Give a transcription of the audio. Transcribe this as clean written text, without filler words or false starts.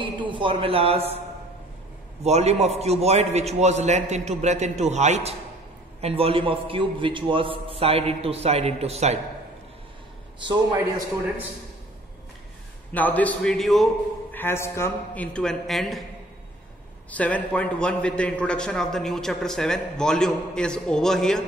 Two formulas, volume of cuboid, which was length into breadth into height, and volume of cube, which was side into side into side. So my dear students, now this video has come into an end. 7.1 with the introduction of the new chapter 7 volume is over here.